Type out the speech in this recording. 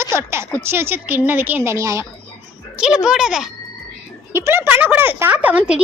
தொட்ட குச்சி வச்சு கிண்ணதுக்கே இந்த அநியாயம். கீழே போடாத, இப்படிலாம் பண்ணக்கூடாது. தாத்தா வந்து.